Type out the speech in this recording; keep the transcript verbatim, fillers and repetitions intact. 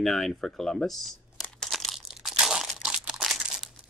Nine for Columbus.